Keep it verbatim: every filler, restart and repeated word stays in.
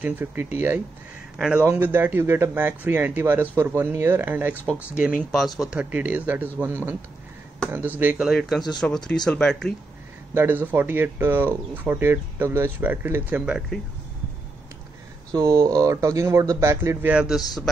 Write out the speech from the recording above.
fifty Ti, and along with that you get a Mac free antivirus for one year and Xbox Gaming Pass for thirty days, that is one month. And this gray color, it consists of a three cell battery, that is a forty-eight, uh, forty-eight W H battery, lithium battery. So uh, talking about the backlit, we have this.